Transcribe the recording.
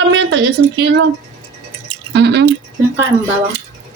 Kami yan, tag 1 kilo. Nakain mo bawang.